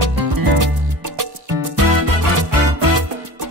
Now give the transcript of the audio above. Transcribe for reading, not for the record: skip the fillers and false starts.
(no speech)